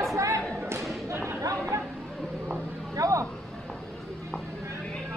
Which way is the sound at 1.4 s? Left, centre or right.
Right.